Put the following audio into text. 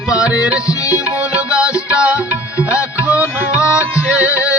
পারের শিমুল গাছটা এখনো আছে।